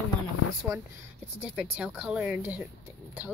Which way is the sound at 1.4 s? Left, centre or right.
Centre.